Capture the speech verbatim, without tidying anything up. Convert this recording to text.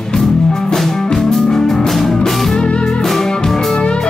(no speech)